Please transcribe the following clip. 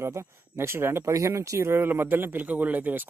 తర్వాత next day అంటే 15 నుంచి 20 రోజుల మధ్యలోనే పిలక గోళీలు అయితే వేసుకో.